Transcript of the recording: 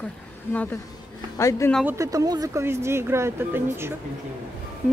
Надо. Айдын, а вот эта музыка везде играет, это ничего?